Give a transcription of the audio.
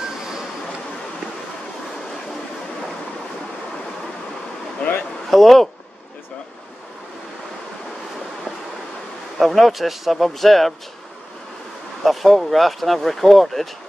All right. Hello. Yes, sir. I've noticed, I've observed, I've photographed and I've recorded.